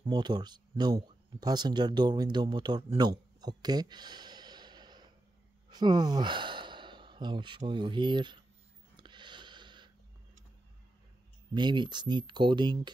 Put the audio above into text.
Motors, no. Passenger door window motor, no. Okay, I will show you here. Maybe it's need coding.